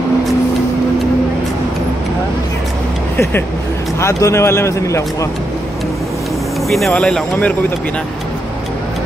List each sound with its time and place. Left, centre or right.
4.0 s a man's voice: left
6.9 s speech: centre